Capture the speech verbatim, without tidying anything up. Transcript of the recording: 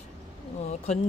어, 건.